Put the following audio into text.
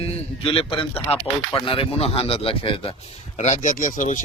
जुलैपर्यंत हा पाऊस पडणार आहे म्हणून हा अंदाज लक्षात येतात. राज्यातल्या सर्व.